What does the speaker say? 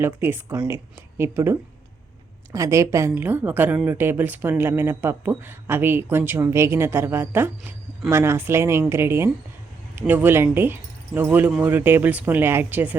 తీసుకోండి. ఇప్పుడు అదే ప్యాన్లో ఒక 2 టేబుల్ స్పూన్ల మినపప్పు, అవి కొంచెం వేగిన తర్వాత మన అసలైన ఇంగ్రీడియంట్ నువ్వులండి. నువ్వులు 3 టేబుల్ స్పూన్లు యాడ్ చేసే.